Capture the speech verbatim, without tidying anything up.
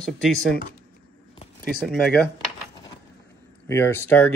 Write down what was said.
So decent, decent mega. We are Stargate.